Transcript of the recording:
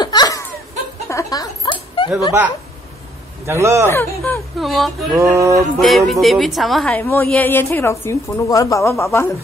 Hey baba. Janglo. David sama hai mo ye thek rok sim phunu gor baba baba.